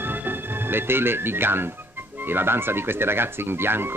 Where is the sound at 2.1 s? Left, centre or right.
Right.